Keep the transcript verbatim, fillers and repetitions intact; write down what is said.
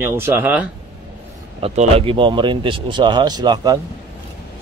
Usaha atau lagi mau merintis usaha, silahkan.